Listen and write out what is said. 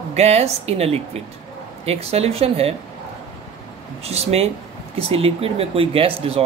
Gas in a liquid. एक solution है जिसमें किसी लिक्विड में कोई गैस डिसॉल्व।